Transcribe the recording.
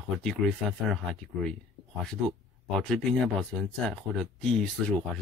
或者 degree Fahrenheit degree 华氏度，保持冰箱保存在或者低于45华氏。